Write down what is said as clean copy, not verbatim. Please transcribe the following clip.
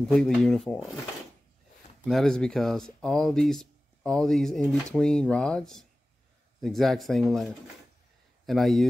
Completely uniform. And that is because all these in between rods, the exact same length. And I